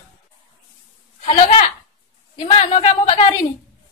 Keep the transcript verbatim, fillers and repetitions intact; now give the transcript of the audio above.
Halo, Kak. Di mana kamu Pak Kari nih?